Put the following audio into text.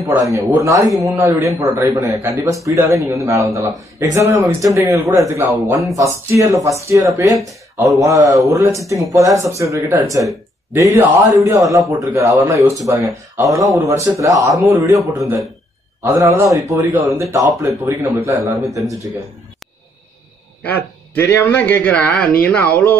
போடாதீங்க. ஒரு நாளைக்கு 3-4 வீடியோ போட ட்ரை பண்ணுங்க. கண்டிப்பா ஸ்பீடாவே நீங்க வந்து மேல வந்துடலாம். எக்ஸாம்பிள் நம்ம விஸ்டம் டெக்னிக்கல் கூட எடுத்துக்கலாம். அவர் ஃபர்ஸ்ட் இயர் அப்பயே அவர் 1,30,000 சப்ஸ்கிரைபர் கிட்ட அடிச்சாரு. டெய்லி 6 வீடியோ அவர்லாம் போட்டிருக்காரு. அவர்லாம் யோசிச்சு பாருங்க, அவர்லாம் ஒரு வருஷத்துல 600 வீடியோ போட்டிருந்தாரு. அதனாலதான் அவர் இப்ப வரைக்கும் அவர் வந்து டாப்ல இப்ப வரைக்கும் நம்மளுக்கு எல்லாருமே தெரிஞ்சிட்டு இருக்காரு. தெரியாம தான் கேக்குறேன், நீ என்ன அவ்வளோ